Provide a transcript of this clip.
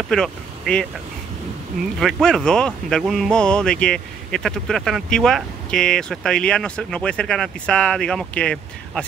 Pero recuerdo de algún modo de que esta estructura es tan antigua que su estabilidad no puede ser garantizada, digamos que